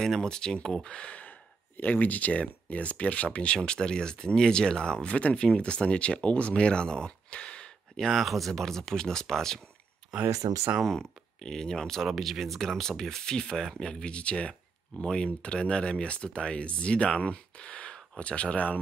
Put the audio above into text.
Kolejnym odcinku. Jak widzicie, jest 1:54, jest niedziela. Wy ten filmik dostaniecie o 8 rano. Ja chodzę bardzo późno spać, a jestem sam i nie mam co robić, więc gram sobie w FIFA. Jak widzicie, moim trenerem jest tutaj Zidane, chociaż Real.